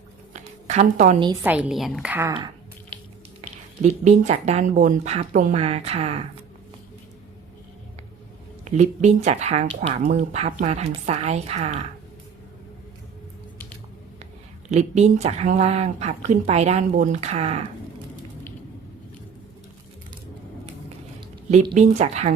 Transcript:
ขั้นตอนนี้ใส่เหรียญค่ะ ริบบิ้นจากด้านบนพับลงมาค่ะ ริบบิ้นจากทางขวามือพับมาทางซ้ายค่ะ ริบบิ้นจากข้างล่างพับขึ้นไปด้านบนค่ะ ริบบิ้นจากทาง